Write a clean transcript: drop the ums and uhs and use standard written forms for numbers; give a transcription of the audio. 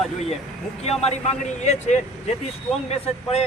જોઈએ. મુખ્ય અમારી માંગણી એ છે, જેથી સ્ટ્રોંગ મેસેજ પડે.